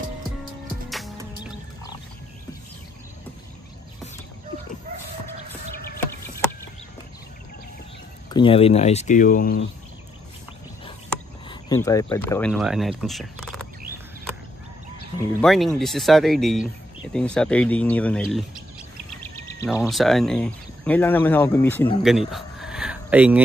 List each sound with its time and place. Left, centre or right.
0.8 s music: centre
8.3 s speech: centre
11.4 s speech: centre
13.0 s a sound: centre
15.1 s speech: centre
19.6 s speech: centre